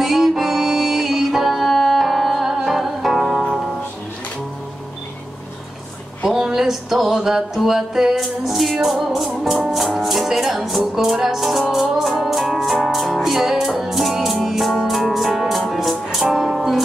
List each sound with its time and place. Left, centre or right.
0.0 s music: centre
6.2 s music: centre
9.1 s speech: centre
11.0 s music: centre